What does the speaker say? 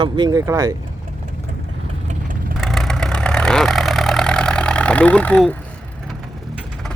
ครับวิ่งใกล้ๆ มาดูคุณปู่